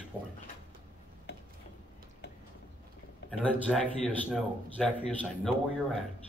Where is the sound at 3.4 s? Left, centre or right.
Centre.